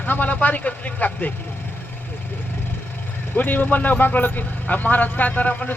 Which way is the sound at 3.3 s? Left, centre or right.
Left.